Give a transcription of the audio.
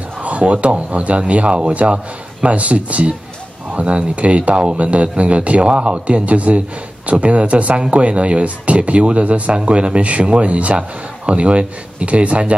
活动哦，叫你好，我叫慢市集。哦，那你可以到我们的那个铁花好店，就是左边的这三柜呢，有铁皮屋的这三柜那边询问一下哦，你可以参加。